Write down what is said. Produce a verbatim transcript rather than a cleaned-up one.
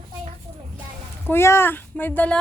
Kuya, may dala.